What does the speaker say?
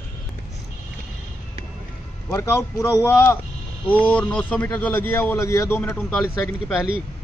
Workout पूरा हुआ और 900 मीटर जो लगी है वो लगी है 2 मिनट 39 सेकंड की पहली।